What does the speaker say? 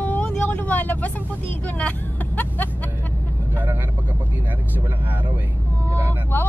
Hindi ako lumalabas. Ang puti ko na. Eh, nag-arangan na pagkaputi natin kasi walang araw eh. Kailangan natin. Wow.